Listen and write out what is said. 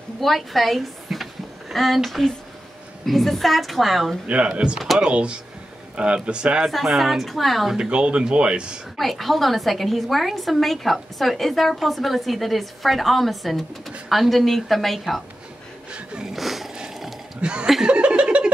White face, and he's a sad clown. Yeah, it's Puddles, the sad clown with the golden voice. Wait, hold on a second. He's wearing some makeup. So is there a possibility that it's Fred Armisen underneath the makeup?